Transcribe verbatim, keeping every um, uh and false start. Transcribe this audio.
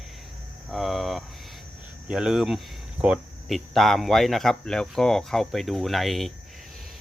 เอ่อ อย่าลืมกดติดตามไว้นะครับ แล้วก็เข้าไปดูใน